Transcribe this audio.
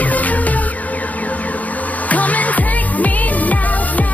Come and take me now.